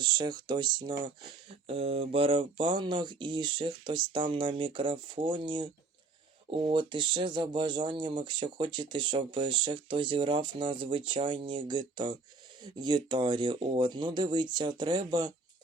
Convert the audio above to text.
Ще хтось на барабанах і ще хтось там на мікрофоні. От, і ще за бажанням, якщо хочете, щоб ще хтось грав на звичайній гітарі. От, ну дивіться, треба.